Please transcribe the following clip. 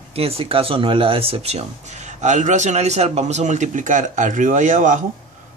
Que en este caso no es la excepción. Al racionalizar vamos a multiplicar arriba y abajo.